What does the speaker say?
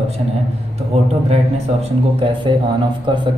Option है, तो auto brightness option को कैसे ऑन ऑफ कर सकते।